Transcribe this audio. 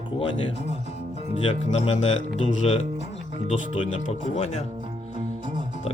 Пакування, як на мене, дуже достойне пакування.